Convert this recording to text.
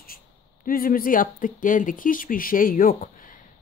Düzümüzü yaptık geldik. Hiçbir şey yok.